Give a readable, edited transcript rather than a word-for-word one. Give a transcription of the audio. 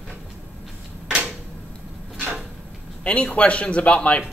Any questions about my